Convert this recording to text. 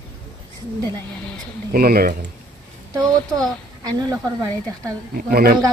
দিলাই আর। কোন রাখেন? তো আইনুল হকর বাড়িতে একটা মানে।